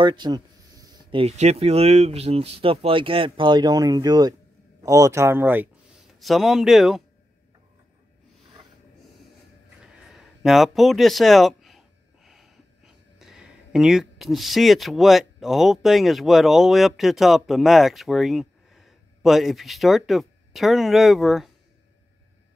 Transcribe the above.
And these Jiffy Lubes and stuff like that probably don't even do it all the time right. Some of them do. Now I pulled this out and you can see it's wet. The whole thing is wet all the way up to the top, the max, where you can, but if you start to turn it over,